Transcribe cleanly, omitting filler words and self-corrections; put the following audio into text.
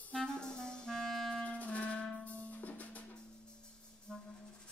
(no speech)